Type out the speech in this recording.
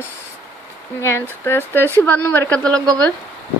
Nie wiem, co to jest. To jest chyba numer katalogowy.